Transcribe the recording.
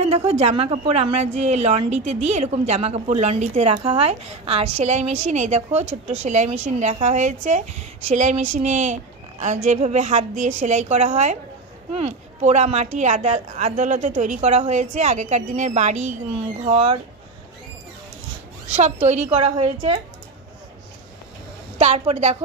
দেখো জামা কাপড় আমরা যে লন্ড্রিতে দিই, এরকম জামা কাপড় লন্ড্রিতে রাখা হয়। আর সেলাই মেশিন, এই দেখো ছোট্ট সেলাই মেশিন রাখা হয়েছে। সেলাই মেশিনে যেভাবে হাত দিয়ে সেলাই করা হয়। পোড়া মাটির আদালতে তৈরি করা হয়েছে। আগেকার দিনের বাড়ি ঘর সব তৈরি করা হয়েছে। তারপরে দেখো।